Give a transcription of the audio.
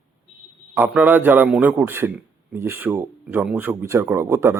আপনারা যারা মনে করছেন নিজস্ব জন্মছক বিচার করাবো, তারা